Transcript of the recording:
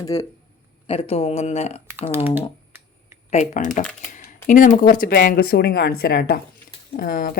ഇത് ഒരു തൂങ്ങുന്ന ടൈപ്പാണ് കേട്ടോ. ഇനി നമുക്ക് കുറച്ച് ബാംഗിൾസ് കൂടി കാണിച്ചു തരാം കേട്ടോ.